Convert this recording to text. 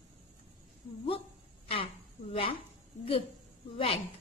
W, A, W, G, wag.